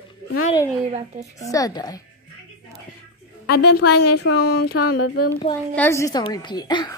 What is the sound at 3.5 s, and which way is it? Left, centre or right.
Speech, left.